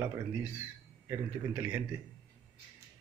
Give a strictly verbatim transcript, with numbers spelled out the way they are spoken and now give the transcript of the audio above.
Aprendiz era un tipo inteligente.